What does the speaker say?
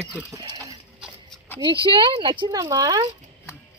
వీక్ష నచ్చిందమ్మా?